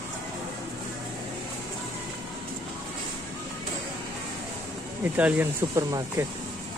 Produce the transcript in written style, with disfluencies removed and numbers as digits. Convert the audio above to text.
Italian supermarket.